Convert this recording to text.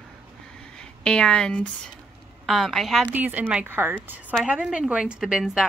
And I had these in my cart, so I haven't been going to the bins that